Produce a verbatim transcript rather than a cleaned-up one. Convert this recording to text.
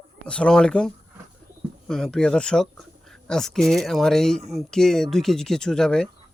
আসসালামু আলাইকুম প্রিয় দর্শক, আজকে আমার এই কে দুই কেজি কেঁচু যাবে।